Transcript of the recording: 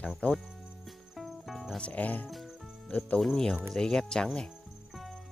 Càng tốt, nó sẽ đỡ tốn nhiều cái giấy ghép trắng này.